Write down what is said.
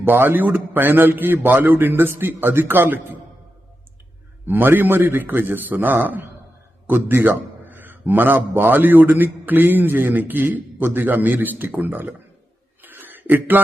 Bollywood panel కి, Bollywood industry అధికారులకి మరీ మరీ రిక్వెస్ట్ చేస్తున్నా, కొద్దిగా మన బాలీవుడ్ని క్లీన్ చేయనికి కొద్దిగా మీరు స్టిక్ ఉండాలి. ఇట్లా.